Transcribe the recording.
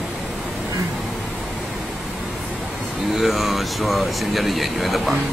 就是说现在的演员的把。